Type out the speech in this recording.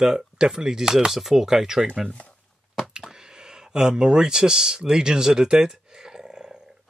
that definitely deserves the 4K treatment. Mauritus, Legions of the Dead.